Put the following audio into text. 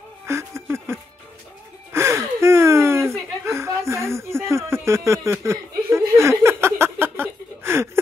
せっかくばあちゃん好きなのに。